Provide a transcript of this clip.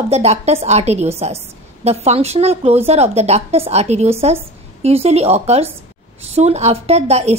Of the ductus arteriosus. The functional closure of the ductus arteriosus usually occurs soon after the